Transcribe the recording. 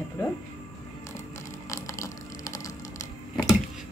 ఇప్పుడు.